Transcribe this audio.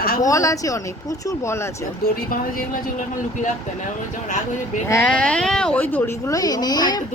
বল আছে অনেক, প্রচুর বল আছে। দড়ি বাঁধা যেগুলো আছে ওগুলো এখন লুকিয়ে রাখতে না, যখন রাগ হয়ে যায় বের। হ্যাঁ, ওই দড়িগুলো এনে।